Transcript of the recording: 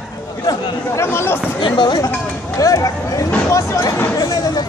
ఏం బాబాయ్?